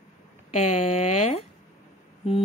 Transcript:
A.